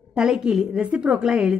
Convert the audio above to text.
தலைக்கீழி ரெசிப்ரோக்கலாக எழுதி.